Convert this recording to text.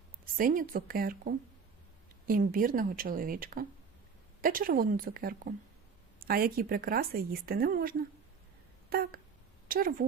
Синю цукерку, імбірного чоловічка та червону цукерку. А які прикраси їсти не можна? Так, червону.